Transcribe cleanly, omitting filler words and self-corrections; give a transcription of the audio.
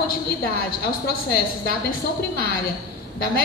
Continuidade aos processos da atenção primária, da